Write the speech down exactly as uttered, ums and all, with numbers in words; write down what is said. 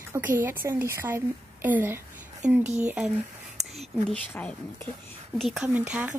Okay, jetzt in die Schreiben, äh, in die, ähm, in die Schreiben, okay. In die Kommentare.